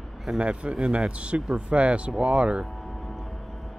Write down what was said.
And that super fast water.